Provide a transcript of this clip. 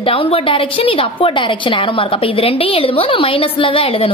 Downward direction, இது upward direction arrow mark. அப்ப இது ரெண்டையும் எழுதும்போது நான் மைனஸ்ல தான் எழுதணும்.